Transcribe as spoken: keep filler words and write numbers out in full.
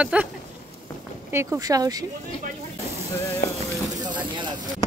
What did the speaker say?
তো এই খুব সাহসী।